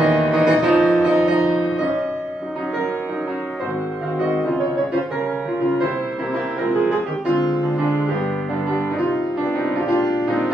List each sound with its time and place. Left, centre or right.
0.0 s music: centre
9.9 s music: left